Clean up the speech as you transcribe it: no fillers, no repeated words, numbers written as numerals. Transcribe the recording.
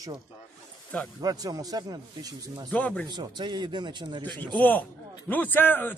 Що? Так. 27 серпня 2018 Добре. Все, це є єдине чинне рішення. О, ну це.